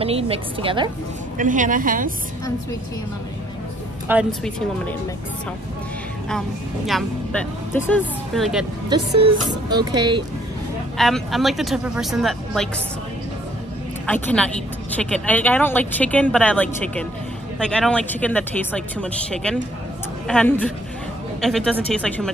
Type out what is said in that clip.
Lemonade mixed together. And Hannah has unsweet tea and lemonade mix. Unsweet tea lemonade mix. So, yeah, but this is really good. This is okay. I'm like the type of person that likes, I cannot eat chicken. I don't like chicken, but I like chicken. Like, I don't like chicken that tastes like too much chicken. And if it doesn't taste like too much